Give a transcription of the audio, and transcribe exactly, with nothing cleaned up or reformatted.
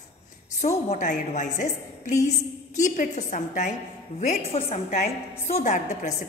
So what I advise is, please keep it for some time, wait for some time so that the precipitation